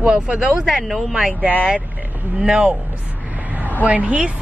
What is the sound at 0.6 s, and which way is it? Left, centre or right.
Speech, centre.